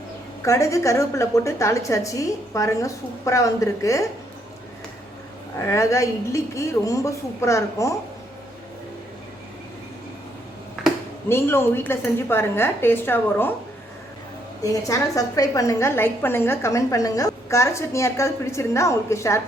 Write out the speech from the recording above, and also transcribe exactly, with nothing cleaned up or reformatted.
கடுகு கருவேப்பிலை போட்டு தாளிச்சாச்சு. பாருங்கள், சூப்பராக வந்திருக்கு. அழகாக இட்லிக்கு ரொம்ப சூப்பராக இருக்கும். நீங்களும் உங்கள் வீட்டில் செஞ்சு பாருங்கள், டேஸ்ட்டாக வரும். எங்கள் சேனல் சப்ஸ்கிரைப் பண்ணுங்கள், லைக் பண்ணுங்கள், கமெண்ட் பண்ணுங்கள். கார சட்னி யாருக்காவது பிடிச்சிருந்தா அவங்களுக்கு ஷேர்.